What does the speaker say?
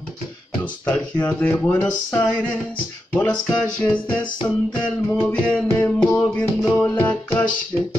Nostalgia de Buenos Aires, por las calles de San Telmo viene moviendo la calle.